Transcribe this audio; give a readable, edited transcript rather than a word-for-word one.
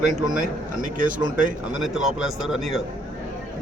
కంప్లైంట్లు ఉన్నాయి, అన్ని కేసులు ఉంటాయి, అందరినైతే లోపలేస్తారు అన్నీ కాదు.